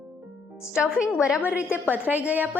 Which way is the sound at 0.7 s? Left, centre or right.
Centre.